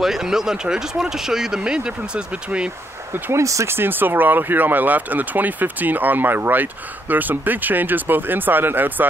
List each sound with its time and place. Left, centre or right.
0.0 s speech: centre
3.1 s speech: right